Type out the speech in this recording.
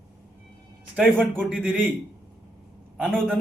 Stipend ಕೊಟ್ಟಿದ್ದೀರಿ ಅನ್ನೋದನ್ನು.